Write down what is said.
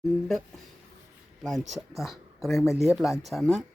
രണ്ട് പ്ലാന്റ്സ്, ഇത്രയും വലിയ പ്ലാന്റ്സാണ്.